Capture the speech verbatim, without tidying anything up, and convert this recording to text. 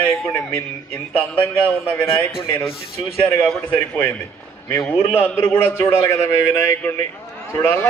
వినాయకుడిని మీ ఇంత అందంగా ఉన్న వినాయకుడిని నేను వచ్చి చూశాను కాబట్టి సరిపోయింది. మీ ఊర్లో అందరూ కూడా చూడాలి కదా మీ వినాయకుడిని, చూడాలా?